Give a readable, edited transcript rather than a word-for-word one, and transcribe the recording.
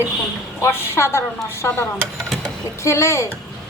দেখুন অসাধারণ অসাধারণ খেলে।